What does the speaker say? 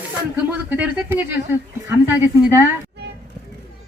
그 모습 그대로 세팅해 주셔서 감사하겠습니다.